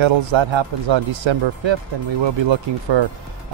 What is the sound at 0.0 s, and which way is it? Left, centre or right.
Speech, right.